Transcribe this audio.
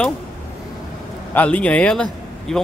Alinha ela e vamos.